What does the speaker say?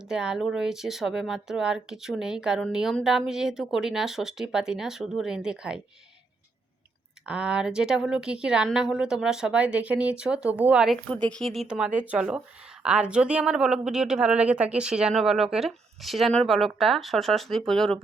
আলু রয়েছে সবে মাত্র, আর কিছু নেই, কারণ নিয়মটা আমি যেহেতু করি না, ষষ্ঠী পাতি না, শুধু রেঁধে খাই। আর যেটা হলো কি কি রান্না হলো তোমরা সবাই দেখে নিয়েছো, তবুও আরেকটু দেখিয়ে দিই তোমাদের, চলো। আর যদি আমার ব্লগ ভিডিওটি ভালো লেগে থাকে, সিজানোর ব্লগটা সরস্বতী পুজোর।